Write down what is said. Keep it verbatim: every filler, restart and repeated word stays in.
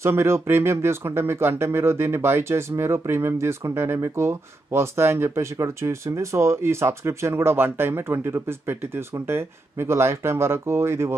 So మీరు premium తీసుకుంటే మీకు, అంటే మీరు దీన్ని బై చేసి మీరు ప్రీమియం తీసుకుంటేనే మీకు వస్తాయని చెప్పేసి ఇక్కడ చూపిస్తుంది. సో ఈ సబ్స్క్రిప్షన్ కూడా వన్ టైమే ట్వంటీ రూపీస్ పెట్టి తీసుకుంటే మీకు లైఫ్ టైం వరకు ఇది.